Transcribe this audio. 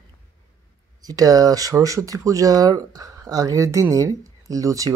এটা সরস্বতী পূজার আগের দিনের লুচি।